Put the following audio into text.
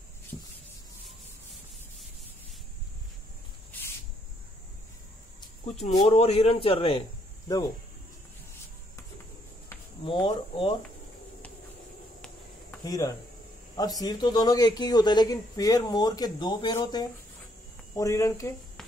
कुछ मोर और हिरण चल रहे हैं, देखो मोर और हिरण। अब सिर तो दोनों के एक ही होता है, लेकिन पैर मोर के दो पैर होते हैं और हिरण के।